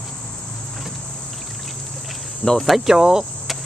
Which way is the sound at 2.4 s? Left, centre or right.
Centre.